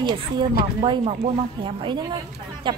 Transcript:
រសៀលម៉ោង3ម៉ោង4ម៉ោង5អីហ្នឹងចាប់។